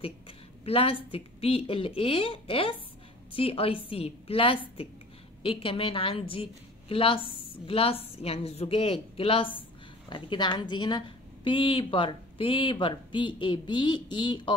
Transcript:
Plastic، PLASTIC، plastic. إيه كمان عندي؟ Glass، glass يعني الزجاج، glass. بعد كده عندي هنا paper، paper، PAPER.